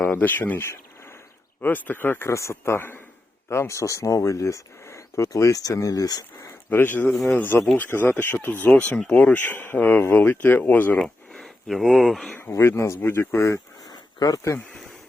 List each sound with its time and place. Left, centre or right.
0.0 s speech: left
2.3 s speech: left
6.7 s speech: left
7.1 s speech: centre
7.3 s speech: left
11.0 s speech: centre
12.4 s speech: left
13.9 s a sound: left